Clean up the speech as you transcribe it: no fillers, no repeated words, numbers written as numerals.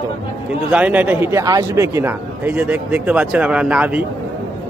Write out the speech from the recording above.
কিন্তু জানি না এটা হিটে আসবে কিনা। এই যে দেখতে পাচ্ছেন আপনারা নাভি।